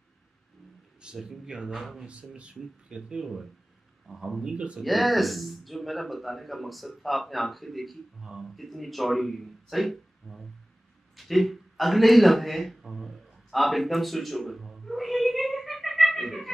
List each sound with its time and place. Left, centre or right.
1.0 s speech: centre
1.8 s speech: centre
2.0 s speech: centre
4.8 s speech: centre
11.1 s a sound: centre